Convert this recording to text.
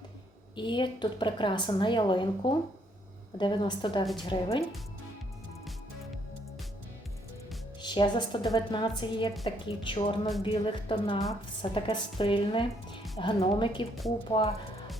І тут прикраса на ялинку 99 гривень. Ще за 119 є такі в чорно-білих тонах, все таке стильне, гномиків купа.